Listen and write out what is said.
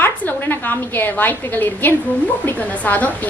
ஷார்ட்ஸில் கூட நான் காமிக்க வாய்ப்புகள் இருக்கு. எனக்கு ரொம்ப பிடிக்கும் இந்த சாதம்.